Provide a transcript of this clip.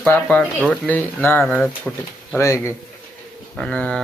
પાપડ, રોટલી. ના ના, નથી ફૂટી, રહી ગઈ. અને.